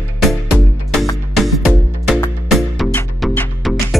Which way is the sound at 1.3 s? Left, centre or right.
Centre.